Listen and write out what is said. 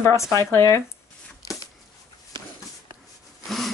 Bros by Cleo.